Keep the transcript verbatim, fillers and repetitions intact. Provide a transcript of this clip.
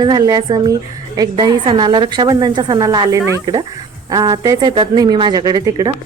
झाले असं मी एकदाही सणाला, रक्षाबंधनच्या सणाला आले नाही इकडं. अं, तेच येतात नेहमी माझ्याकडे तिकडं.